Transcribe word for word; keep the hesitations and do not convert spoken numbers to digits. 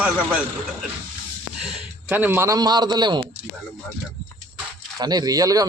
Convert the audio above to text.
సంపాదించుకుంటారు. కానీ మనం మారతలేము. మనం మాట్లాడు. కానీ రియల్గా.